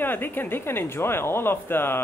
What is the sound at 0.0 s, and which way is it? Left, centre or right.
Speech, left.